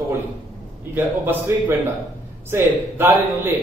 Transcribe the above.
ತಗೊಳ್ಳಿ. ಈಗ ಒಬ್ಬ ಸ್ಟ್ರೀಟ್ ವೆಂಡರ್, ಸೇ ದಾರಿನಲ್ಲಿ.